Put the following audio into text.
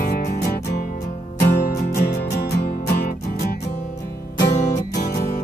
(no speech)